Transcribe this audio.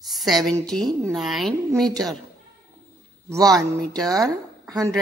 79 meter. 1 meter 100.